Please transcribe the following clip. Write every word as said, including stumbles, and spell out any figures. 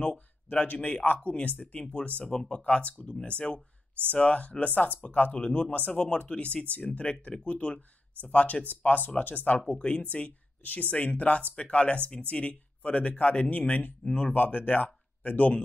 Nou. Dragii mei, acum este timpul să vă împăcați cu Dumnezeu, să lăsați păcatul în urmă, să vă mărturisiți întreg trecutul, să faceți pasul acesta al pocăinței și să intrați pe calea sfințirii, fără de care nimeni nu-L va vedea pe Domnul.